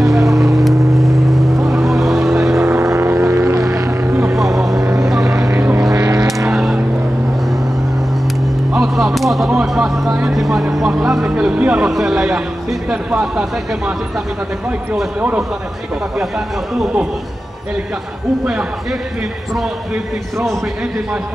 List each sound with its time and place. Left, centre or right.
0.0 s vehicle: centre
2.8 s vehicle: right
4.0 s music: right
4.3 s vehicle: centre
4.8 s vehicle: right
6.5 s vehicle: centre
8.7 s a sound: centre
13.2 s speech: centre
15.1 s speech: centre
18.4 s speech: centre